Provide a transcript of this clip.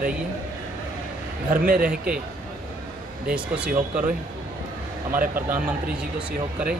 रहिए, घर में रह के देश को सहयोग करो, हमारे प्रधानमंत्री जी को सहयोग करें।